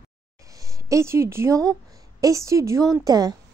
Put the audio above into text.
Étudiant, estudiantin.